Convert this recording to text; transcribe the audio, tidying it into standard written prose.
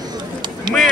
Ми.